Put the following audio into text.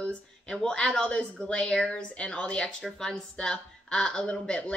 And we'll add all those glares and all the extra fun stuff a little bit later.